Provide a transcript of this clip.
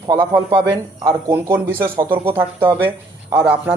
ফলাফল পাবেন আর কোন কোন বিষয়ে সতর্ক থাকতে হবে আর আপনার।